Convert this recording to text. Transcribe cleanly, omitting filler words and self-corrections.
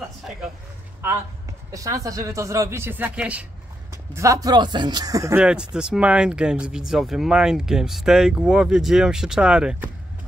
Dlaczego? A szansa, żeby to zrobić, jest jakieś 2%. To wiecie, to jest mind games, widzowie, mind games. W tej głowie dzieją się czary.